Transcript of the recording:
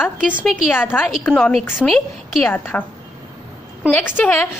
किस में किया था? इकोनॉमिक्स में किया था। नेक्स्ट है।